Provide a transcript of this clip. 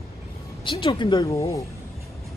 진짜 웃긴다 이거.